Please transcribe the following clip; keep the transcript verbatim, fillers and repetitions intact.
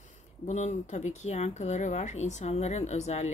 Bunun tabii ki yankıları var. İnsanların özelliği.